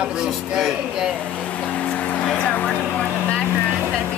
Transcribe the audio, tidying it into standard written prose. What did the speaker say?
Real estate. Yeah. Start working more in the background instead of